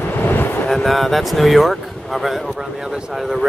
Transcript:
And that's New York, over on the other side of the river.